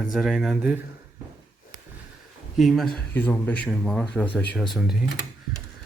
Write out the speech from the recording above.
Pəncərə iləndir. Qiymət 115 min manat, biraz təkrar deyim.